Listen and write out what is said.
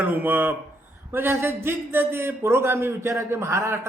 उमप, म्हणजे असे जिद्द ते पुरोगामी विचाराचे महाराष्ट्र.